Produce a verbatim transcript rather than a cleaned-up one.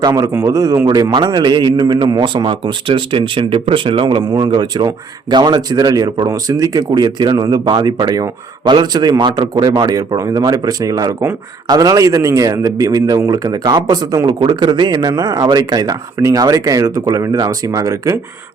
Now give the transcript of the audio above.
இருக்கும்போது இது உங்களுடைய மனநிலையை இன்னும் இன்னும் மோசமாக்கும். ஸ்ட்ரெஸ், டென்ஷன், டிப்ரெஷனில் உங்களை மூழ்க வச்சிரும். கவனச்சிதறல் ஏற்படும். சிந்திக்கக்கூடிய திறன் வந்து பாதிப்படையும். வளர்ச்சிதை மாற்ற குறைபாடு ஏற்படும். இந்த மாதிரி பிரச்சனைகள்லாம் இருக்கும். அதனால் இதை நீங்கள் இந்த இந்த உங்களுக்கு இந்த காப்பர் சத்தை உங்களுக்கு கொடுக்கறதே என்னென்னா அவரைக்காய் தான். இப்போ நீங்கள் அவரைக்காய் எடுத்துக்கொள்ள வேண்டியது அவசியமாக இருக்குது.